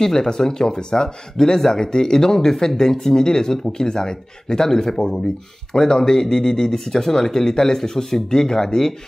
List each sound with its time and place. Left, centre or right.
0.0 s speech: centre